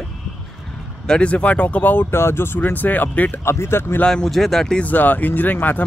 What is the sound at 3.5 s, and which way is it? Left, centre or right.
Speech, left.